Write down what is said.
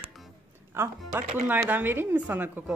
Al bak, bunlardan vereyim mi sana Koko?